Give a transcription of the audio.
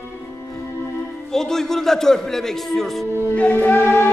O duygunu da törpülemek istiyorsun. Yeter!